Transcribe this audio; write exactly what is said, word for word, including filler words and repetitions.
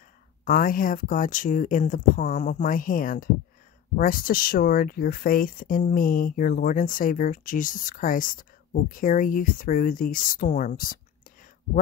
I have got you in the palm of my hand. Rest assured, your faith in me, your Lord and Savior, Jesus Christ, will carry you through these storms.